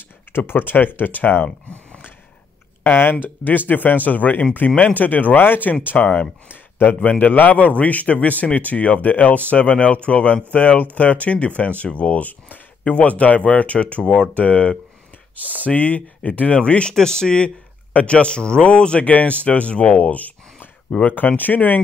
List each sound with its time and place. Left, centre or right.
0.5 s speech: left
2.8 s speech: left
5.3 s speech: left
6.5 s a sound: left
7.0 s a man's voice: left
9.0 s a man's voice: left
14.0 s speech: centre
14.3 s a man's voice: left
16.9 s speech: centre
17.9 s a man's voice: left